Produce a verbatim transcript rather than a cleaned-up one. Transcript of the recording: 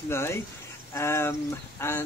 Today, um, and.